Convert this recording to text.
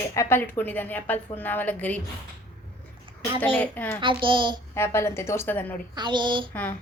Apple ಇಟ್ಕೊಂಡಿದ್ದಾನೆ, apple phone. ನಾವೆಲ್ಲ Garib. ಹುಡ್ತಾನೆ. Apple ಅಂತೆ ತೋರಿಸ್ತದ ನೋಡಿ. ಹಾಂ.